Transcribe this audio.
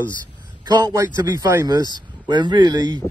Can't wait to be famous when really